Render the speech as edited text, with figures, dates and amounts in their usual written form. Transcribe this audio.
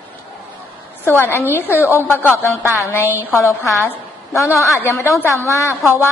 ส่วนอันนี้คือองค์ประกอบต่างๆในคลอโรพลาสต์น้องๆอาจยังไม่ต้องจำว่าเพราะว่า